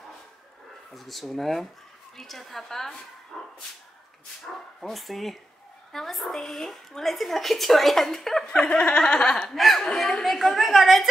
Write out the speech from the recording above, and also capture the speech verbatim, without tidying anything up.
हजुरको शुभ नाम? रिचा थापा। नमस्ते। नमस्ते। मलाई चाहिँ नखिची भइहाल्यो, मेरो मेकअपै गराएछ।